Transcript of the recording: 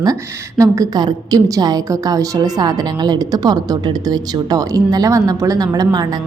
നമുക്ക് കറിക്കും ചായക്കൊക്കെ ആവശ്യമുള്ള സാധനങ്ങൾ എടുത്ത് പുറത്തോട്ടെടുത്ത് വെച്ചു കേട്ടോ. ഇന്നലെ വന്നപ്പോൾ നമ്മൾ